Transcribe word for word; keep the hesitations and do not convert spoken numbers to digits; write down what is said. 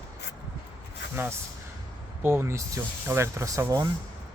У нас повністю електросалон.